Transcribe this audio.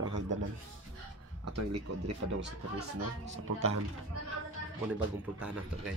Ang hagdanan. Ato iliko diri padong sa terrace, no, sa pultahan. Mo ni bagong pultahan nato, guys.